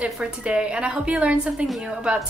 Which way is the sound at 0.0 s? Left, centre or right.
Centre.